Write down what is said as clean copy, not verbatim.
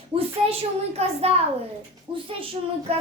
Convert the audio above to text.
Усе, що ми казали, усе, що ми казали.